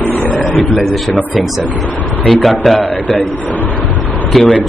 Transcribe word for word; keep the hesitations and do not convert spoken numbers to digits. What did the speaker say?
Utilization of things আর কি। এই কার্ডটা একটা কেউ একজন।